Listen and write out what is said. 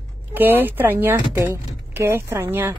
¿Qué extrañaste? ¿Qué extrañaste?